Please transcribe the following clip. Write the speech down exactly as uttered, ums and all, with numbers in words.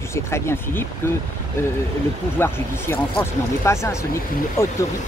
Tu sais très bien, Philippe, que euh, le pouvoir judiciaire en France n'en est pas un, ce n'est qu'une autorité.